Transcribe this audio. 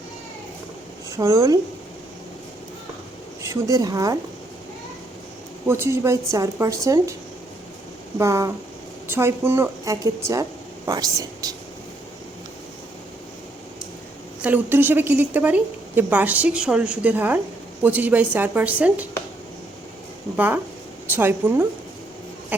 সরল সুদের হার 25/4% বা 6.14%। তাহলে উত্তর হিসেবে কী লিখতে পারি? যে বার্ষিক সরল সুদের হার 25/4% বা 6।